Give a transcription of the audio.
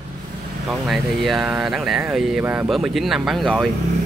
Con này thì đáng lẽ thì bữa 19 năm bán rồi.